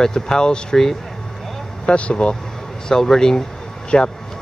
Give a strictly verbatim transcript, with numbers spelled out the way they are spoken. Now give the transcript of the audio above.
At the Powell Street Festival, celebrating Jap.